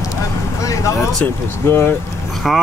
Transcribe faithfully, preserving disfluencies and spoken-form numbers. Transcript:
That temp is good. Huh?